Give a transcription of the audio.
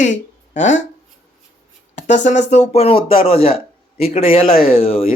हा, तसं नसतं ओपन होत दरवाजा. इकडे याला.